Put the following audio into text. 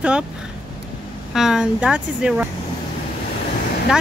Up, and that is the.